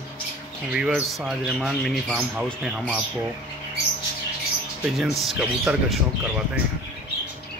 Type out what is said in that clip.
Viewers, आज Rahman mini farm house में हम आपको पिजन्स कबूतर का शौक़ करवाते हैं।